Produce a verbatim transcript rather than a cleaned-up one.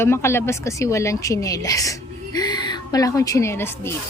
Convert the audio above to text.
Makalabas kasi walang tsinelas. Wala akong tsinelas dito.